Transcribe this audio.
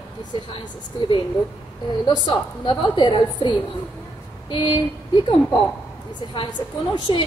Disse Heinz scrivendo. Lo so, una volta era al Freeman. E dica un po', disse Heinz, conosce